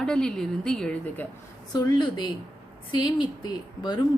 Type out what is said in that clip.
பாடலிலிருந்து எழுதுக. சொல்லுதே, சேமித்தே, வரும்.